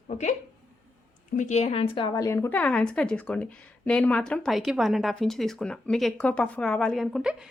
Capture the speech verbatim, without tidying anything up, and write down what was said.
Okay, మీకు ఏ hands కావాలి అనుకుంటే ఆ హ్యాండ్స్ కట్ చేసుకోండి. నేను మాత్రం పైకి one and half inch తీసుకున్నా. మీకు ఎక్కువ పఫ్ కావాలి అనుకుంటే.